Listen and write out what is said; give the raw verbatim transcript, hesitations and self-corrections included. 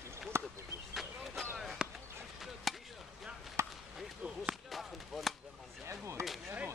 Im Unterbewusstsein. Nicht, nicht bewusst machen wollen, wenn man Sehr gut, sehr gut.